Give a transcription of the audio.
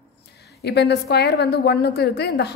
இப்போ இந்த ஸ்கொயர் வந்து 1க்கு இருக்குது, இந்த.